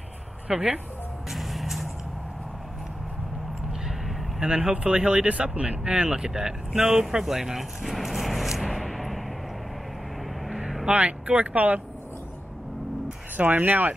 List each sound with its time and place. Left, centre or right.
0.5 s speech: right
1.3 s vehicle: centre
4.4 s speech: centre
7.8 s a sound: centre
10.9 s speech: right
13.4 s speech: right